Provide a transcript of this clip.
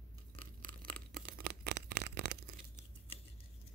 (no speech)